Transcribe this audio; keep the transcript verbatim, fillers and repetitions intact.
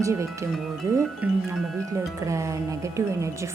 வைக்கும்போது நம்ம வீட்டில் இருக்கிற நெகட்டிவ் எனர்ஜி.